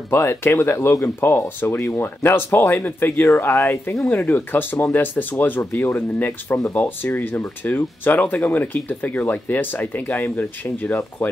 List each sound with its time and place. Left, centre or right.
0.1 s speech: left
4.1 s speech: left